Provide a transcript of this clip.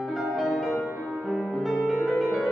(no speech)